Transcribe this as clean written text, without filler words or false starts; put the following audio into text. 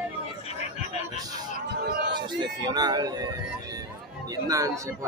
Es excepcional. Vietnam se puede.